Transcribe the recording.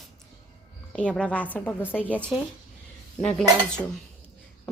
અહીં આપણા વાસણ પણ ઘસાઈ ગયા છે અને ગ્લાસ જો.